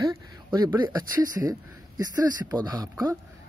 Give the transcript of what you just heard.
है और ये बड़े अच्छे से इस तरह से पौधा आपका।